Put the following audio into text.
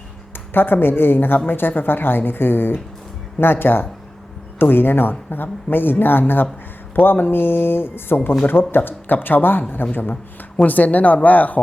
ถ้าเขมรเองนะครับไม่ใช้ไฟฟ้าไทยนี่คือ น่าจะ ตุยแน่นอนนะครับ ไม่อีกนานนะครับ เพราะว่ามันมีส่งผลกระทบจากกับชาวบ้านนะท่านผู้ชมนะฮุนเซนแน่นอนว่าของ